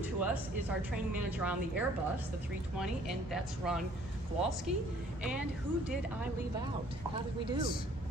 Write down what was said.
To us is our training manager on the Airbus, the 320, and that's Ron Kowalski. And who did I leave out? How did we do?